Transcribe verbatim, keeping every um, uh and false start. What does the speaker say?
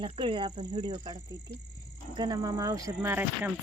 कळलं आपण व्हिडिओ काढतोय ती. गणा मामा औषध मारायचं काम.